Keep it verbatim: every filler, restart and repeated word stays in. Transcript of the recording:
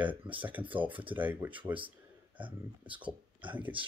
Uh, my second thought for today, which was, um, it's called, I think it's